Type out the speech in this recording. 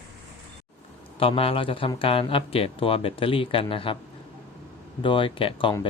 ต่อมาเราจะทำการอัปเกรดตัวแบตเตอรี่กันนะครับ โดยแกะกล่องแบ